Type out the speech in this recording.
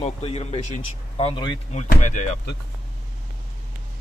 .25 inç Android multimedya yaptık.